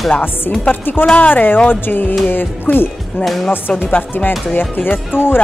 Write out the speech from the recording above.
Classi. In particolare oggi qui nel nostro Dipartimento di Architettura.